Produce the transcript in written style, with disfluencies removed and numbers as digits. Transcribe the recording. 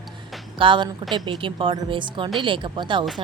కావాలనుకుంటే baking powder వేసుకోండి, లేకపోతే అవసరం.